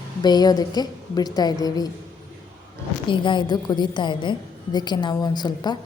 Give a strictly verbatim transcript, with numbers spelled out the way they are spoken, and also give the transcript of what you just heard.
ಬೇಯೋದಕ್ಕೆ ಬಿಡ್ತಾಯಿದ್ದೀವಿ. ಈಗ ಇದು ಕುದೀತಾ ಇದೆ. ಇದಕ್ಕೆ ನಾವು ಒಂದು ಸ್ವಲ್ಪ.